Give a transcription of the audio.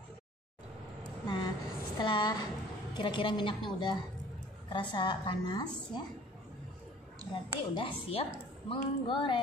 Nah, setelah kira-kira minyaknya udah kerasa panas ya, berarti udah siap menggoreng.